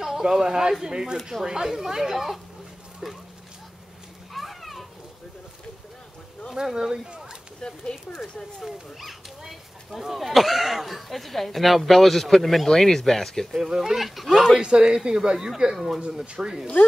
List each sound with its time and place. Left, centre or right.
0.0 s speech: centre
4.3 s a sound: centre
6.5 s speech: right
7.6 s speech: left
9.5 s a sound: centre
10.1 s speech: centre
13.5 s speech: centre
13.9 s speech: centre
14.6 s speech: right
15.7 s speech: centre
16.0 s speech: right